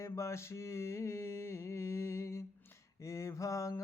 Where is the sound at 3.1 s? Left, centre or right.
Left.